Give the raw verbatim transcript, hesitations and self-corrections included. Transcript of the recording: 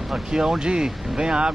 Aqui é onde vem a água.